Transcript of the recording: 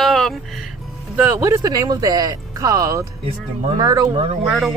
What is the name of that called? It's the Myrtle Wave.